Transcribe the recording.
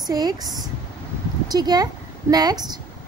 6, ठीक है। नेक्स्ट।